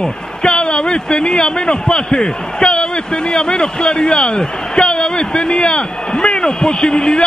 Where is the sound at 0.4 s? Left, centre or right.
Left.